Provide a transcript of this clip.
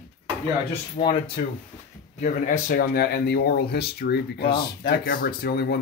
Yeah, I just wanted to give an essay on that and the oral history because Dick Everett's the only one.